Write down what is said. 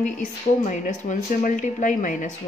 इसको -1 से मल्टीप्लाई -1।